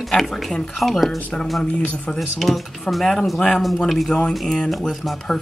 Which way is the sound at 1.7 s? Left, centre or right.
Left.